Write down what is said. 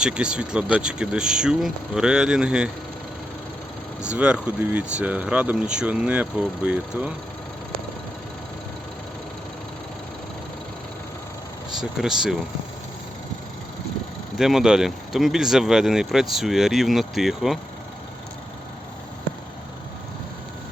Датчики світла, датчики дощу, релінги. Зверху, дивіться, градом нічого не побито. Все красиво. Йдемо далі. Автомобіль заведений, працює рівно, тихо.